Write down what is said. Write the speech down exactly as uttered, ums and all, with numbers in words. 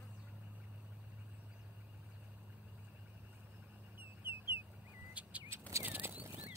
(no speech)